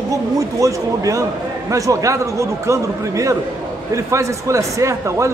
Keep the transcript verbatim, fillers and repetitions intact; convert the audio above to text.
Jogou muito hoje o colombiano. Na jogada do gol do Cano no primeiro, ele faz a escolha certa, olha.